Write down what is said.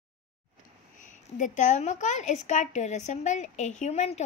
The thermocol is cut to resemble a human